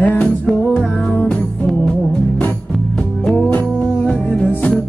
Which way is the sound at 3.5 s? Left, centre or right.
Left.